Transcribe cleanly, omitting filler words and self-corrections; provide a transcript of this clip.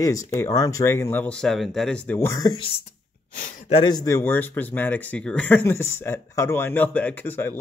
Is a Armed Dragon level 7. That is the worst. That is the worst prismatic secret rare in this set. How do I know that? Because I